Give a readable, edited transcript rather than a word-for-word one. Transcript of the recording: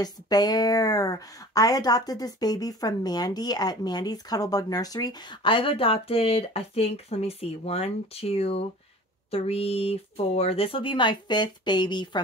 This bear. I adopted this baby from Mandy at Mandy's Cuddlebug Nursery. I've adopted, I think, let me see, 1, 2, 3, 4. This will be my fifth baby from